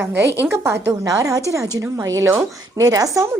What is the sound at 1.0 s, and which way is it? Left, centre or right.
A woman's voice, right.